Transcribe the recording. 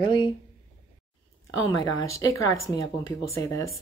Really? Oh my gosh, it cracks me up when people say this.